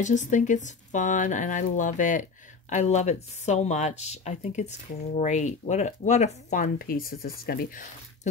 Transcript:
I just think it's fun and I love it. I love it so much. I think it's great. What a fun piece this is going to be.